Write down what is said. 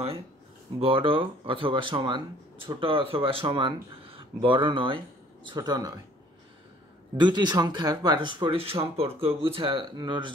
বড় অথবা সমান, ছোট অথবা সমান, বড় নয়, ছোট নয়। দুটি সংখ্যার পারস্পরিক সম্পর্ক বোঝানোর।